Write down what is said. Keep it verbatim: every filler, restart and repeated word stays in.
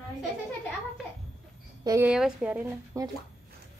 Saya saya saya apa, Cek? Ya ya ya wes biarin lah. Ya deh.